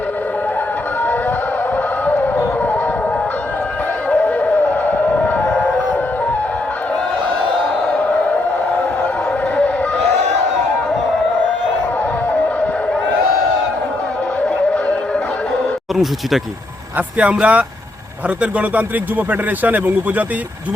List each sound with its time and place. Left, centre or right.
2.0 s music: left
4.1 s music: left
7.9 s a sound: left
17.2 s a man's voice: right